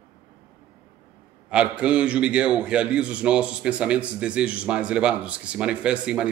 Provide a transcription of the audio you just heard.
Arcanjo Miguel, realiza os nossos pensamentos e desejos mais elevados, que se manifestem.